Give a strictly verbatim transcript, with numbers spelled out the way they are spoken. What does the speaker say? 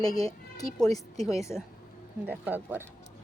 লেগে কি পরিস্থিতি হয়েছে দেখো একবার।